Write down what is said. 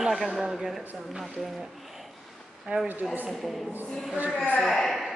I'm not going to be able to get it, so I'm not doing it. I always do the simple ones, as you can see.